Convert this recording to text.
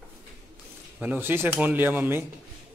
मैंने उसी से फ़ोन लिया मम्मी।